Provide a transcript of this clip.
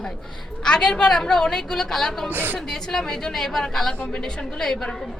হয়। আগের বার আমরা অনেকগুলো কালার কম্বিনেশন দিয়েছিলাম, এই জন্য এবার কালার কম্বিনেশনগুলো এবার খুব।